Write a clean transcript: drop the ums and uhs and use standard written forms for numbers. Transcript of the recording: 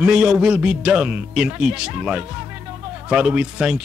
May your will be done in each life. Father, we thank